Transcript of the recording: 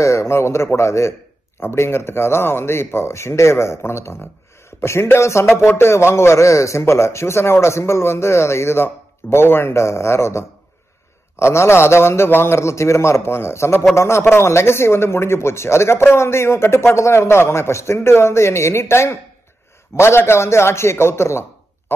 உணர்வு வந்துடக்கூடாது அப்படிங்கிறதுக்காக தான் வந்து இப்போ ஷிண்டேவை கொண்டுட்டாங்க. இப்போ ஷிண்டே வந்து சண்டை போட்டு வாங்குவார் சிம்பிளை. சிவசேனாவோட சிம்பிள் வந்து அந்த இதுதான், போ அண்ட் ஏரோ தான். அதனால அதை வந்து வாங்குறதுல தீவிரமாக இருப்பாங்க. சண்டை போட்டோம்னா அப்புறம் அவன் லெகசி வந்து முடிஞ்சு போச்சு. அதுக்கப்புறம் வந்து இவன் கட்டுப்பாட்டில் தான் இருந்தாகணும். இப்போ சிண்டு வந்து எனி டைம் பாஜக வந்து ஆட்சியை கவுத்துடலாம்.